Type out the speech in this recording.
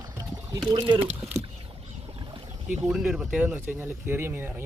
ഈ കൂടിന്റെ ഒരു പ്രത്യേകത എന്ന് വെച്ച് കഴിഞ്ഞാൽ കയറിയ മീൻ ഇറങ്ങി.